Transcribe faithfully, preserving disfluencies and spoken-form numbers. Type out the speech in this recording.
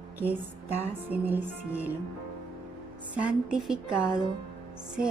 que estás en el cielo, santificado sea.